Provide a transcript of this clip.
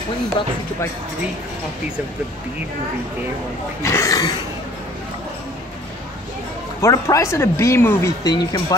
$20, you could buy 3 copies of the Bee Movie game on PC. For the price of the Bee Movie thing, you can buy.